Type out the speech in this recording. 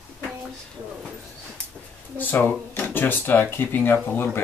So just keeping up a little bit.